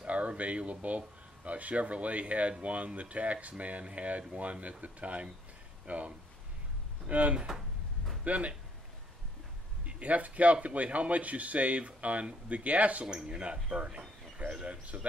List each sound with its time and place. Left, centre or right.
0.0 s a man's voice: right
9.8 s a man's voice: right
13.0 s speech: right